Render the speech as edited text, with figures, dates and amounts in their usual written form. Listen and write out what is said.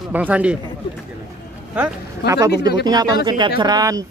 Bang Sandi? Hah? Apa bukti-buktinya? Apa mungkin capturean?